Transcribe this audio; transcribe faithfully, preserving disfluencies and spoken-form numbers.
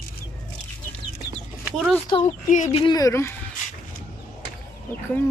Horoz tavuk diye bilmiyorum. Bakın.